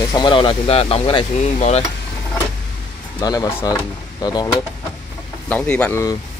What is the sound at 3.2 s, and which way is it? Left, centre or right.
Speech, centre.